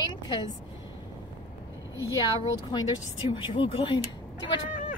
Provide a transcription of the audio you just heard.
Because, yeah, rolled coin, there's just too much rolled coin. Too much.